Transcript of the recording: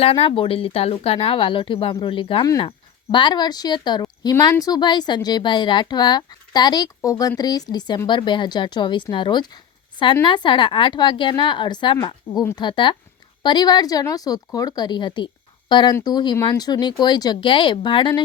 જિલ્લાના બોડેલી તાલુકાના વાલોઠી બામરોલી ગામના 12 વર્ષીય તરુણ હિમાંશુભાઈ સંજયભાઈ રાઠવા તારીખ 29 ડિસેમ્બર 2024ના રોજ સાંજના 8:30 વાગ્યાના અરસામાં ગુમ થતા પરિવારજનો શોધખોળ કરી હતી, પરંતુ હિમાંશુની કોઈ જગ્યાએ ભાળ.